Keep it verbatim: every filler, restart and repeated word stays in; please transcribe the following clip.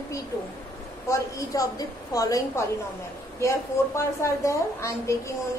P two for each of the following polynomial. Here four parts are there. I am taking only.